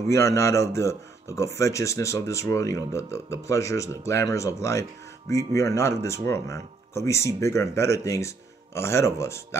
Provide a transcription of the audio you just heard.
We are not of the covetousness of this world, you know, the pleasures, the glamours of life. We are not of this world, man. Because we see bigger and better things ahead of us.